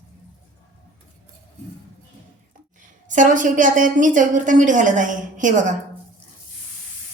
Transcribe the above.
सर्व शेवटी आता यात मी चवीपुरता मीठ घालत आहे. हे बघा.